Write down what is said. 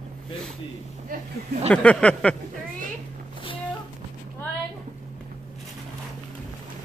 50. 3, 2, 1.